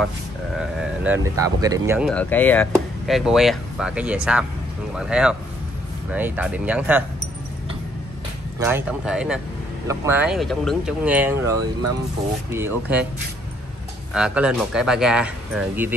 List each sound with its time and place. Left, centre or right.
0.6 s speech: centre
8.5 s speech: centre
14.1 s speech: centre